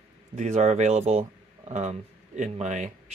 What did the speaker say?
These are available in my